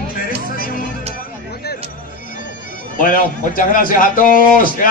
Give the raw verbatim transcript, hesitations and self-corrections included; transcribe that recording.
Bueno, muchas gracias a todos.